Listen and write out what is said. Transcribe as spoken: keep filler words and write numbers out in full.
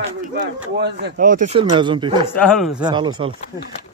Ia, te filmează un pic. Salut, salut, salut.